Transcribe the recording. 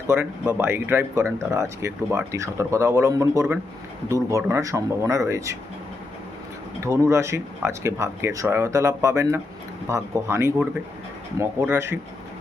করেন বা bike drive করেন, তারা আজকে একটু বাড়তি সতর্কতা অবলম্বন করবেন, দুর্ঘটনার সম্ভাবনা রয়েছে। ধনুরাশি, আজকে ভাগ্যের সহায়তা লাভ পাবেন না, ভাগ্য হানি ঘটবে। মকর রাশি,